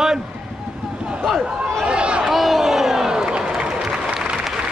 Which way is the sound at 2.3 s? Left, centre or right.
Centre.